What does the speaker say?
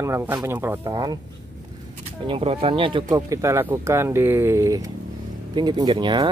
Melakukan penyemprotan. Penyemprotannya cukup kita lakukan di pinggir-pinggirnya.